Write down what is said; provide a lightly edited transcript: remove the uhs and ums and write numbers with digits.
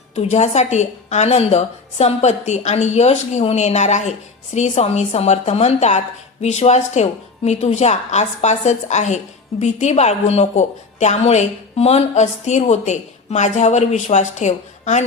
तुझ्यासाठी आनंद, संपत्ती आणि यश घेऊन येणार आहे. श्री स्वामी समर्थ म्हणतात, विश्वास ठेव, मी तुझ्या आसपासच आहे. भीती बाळगू नको, त्यामुळे मन अस्थिर होते. माझ्यावर विश्वास ठेव आणि